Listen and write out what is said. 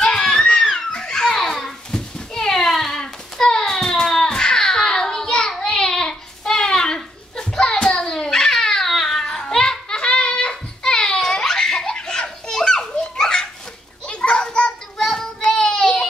Yeah. We got there.